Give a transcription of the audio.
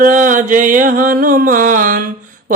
Jaya Hanuman.